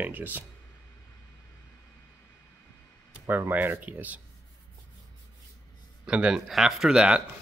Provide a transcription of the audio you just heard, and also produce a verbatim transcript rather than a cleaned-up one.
Changes, wherever my enter key is. And then after that,